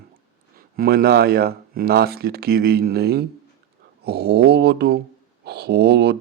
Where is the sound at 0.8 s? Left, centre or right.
Right.